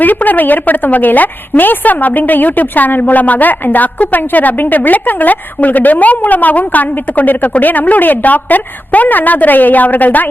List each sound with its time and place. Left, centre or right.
0.0 s a woman's voice: left